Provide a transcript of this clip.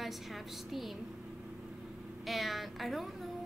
Guys have Steam, and I don't know.